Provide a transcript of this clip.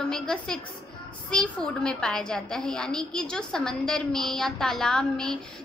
Omega 6 sea food में पाया जाता है, यानी कि जो समंदर में या तालाब में।